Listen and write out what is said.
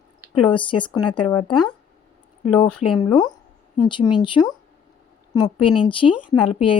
Close చేసుకున్న తర్వాత లో ఫ్లేమ్లో ఇంచుమించు 30 నుంచి 45.